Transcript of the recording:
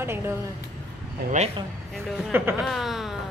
Đèn đường nè. Đèn led đó. Đèn đường nè. Đó.